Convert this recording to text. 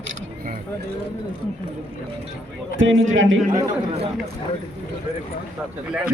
నుంచి రండి.